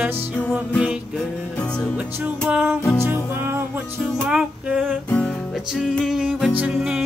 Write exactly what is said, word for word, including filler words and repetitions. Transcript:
You want me, girl. So what you want, what you want, what you want, girl. What you need, what you need.